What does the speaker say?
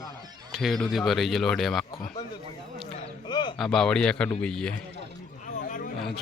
ઠેડ સુધી ભરાઈ ગયેલો ડેમ આખો. આ બાવળી આખા ડૂબી ગયા.